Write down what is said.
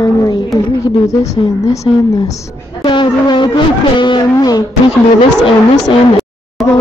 Family. We can do this and this and this. We are the Lego family. We can do this and this and this.